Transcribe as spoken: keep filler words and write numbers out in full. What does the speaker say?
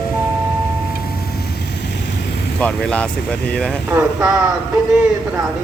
ก่อนเวลา สิบ นาทีนะฮะ โปรดทราบที่นี่สถานี